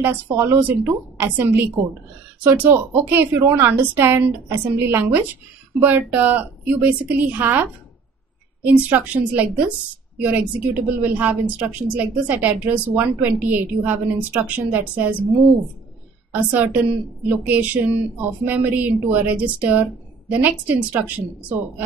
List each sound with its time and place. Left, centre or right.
0.0 s a woman's voice: right
8.6 s a woman's voice: right